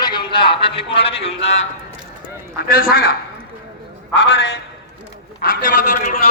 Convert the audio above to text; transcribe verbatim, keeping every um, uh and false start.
घेऊन जा, हातातली कुऱ्हाड बी घेऊन जा आणि ते सांगा, बाबा रे, आमच्या मतावर निवडून.